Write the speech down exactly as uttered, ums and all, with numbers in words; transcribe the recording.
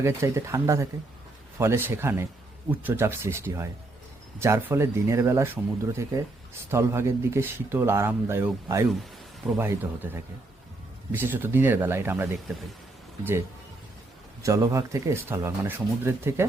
চাইতে ঠান্ডা থাকে, ফলে সেখানে উচ্চচাপ সৃষ্টি হয়, যার ফলে দিনের বেলা সমুদ্র থেকে স্থলভাগের দিকে শীতল আরামদায়ক বায়ু প্রবাহিত হতে থাকে। বিশেষত দিনের বেলা এটা আমরা দেখতে পাই যে জলভাগ থেকে স্থলভাগ, মানে সমুদ্রের থেকে।